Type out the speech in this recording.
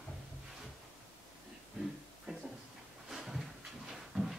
Exakt.